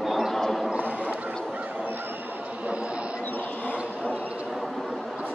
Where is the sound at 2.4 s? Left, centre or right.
Right.